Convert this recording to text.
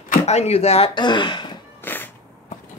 I knew that. Ugh.